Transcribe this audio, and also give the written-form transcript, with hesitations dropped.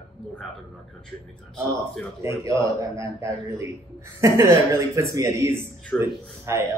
Won't happen in our country anytime soon. Oh, So you don't have to worry thank you. Oh, that really, that really puts me at ease. True. Hi.